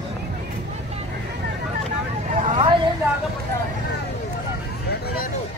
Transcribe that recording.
हाँ, ये जाकर।